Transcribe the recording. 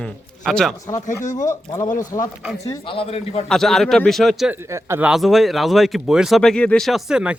আচ্ছা। সালাদ খাইতে হইব, ভালো ভালো সালাদ আনছি। আচ্ছা, আরেকটা বিষয় হচ্ছে, রাজু ভাই কি বইয়ের সাপে গিয়ে দেশে আসছে নাকি?